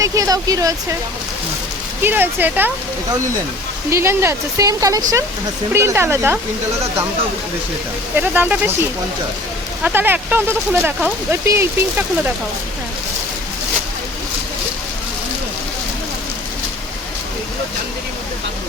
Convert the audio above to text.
দেখিয়ে দাও কি রয়েছে, কি রয়েছে এটা? এটাও লিলেন। লিলেন যাচ্ছে, সেম কালেকশন, হ্যাঁ, সেম প্রিন্ট আলাদা। প্রিন্ট আলাদা, দামটাও বেশি এটা। এটার দামটা বেশি। 50। আর তাহলে একটা অন্তত খুলে দেখাও, ওই পিঙ্কটা খুলে দেখাও। হ্যাঁ।